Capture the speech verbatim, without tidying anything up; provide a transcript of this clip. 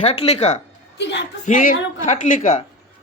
हटली का ही? हटली का?